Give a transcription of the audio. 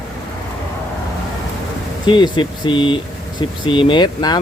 ที่ 14 เมตรน้ำ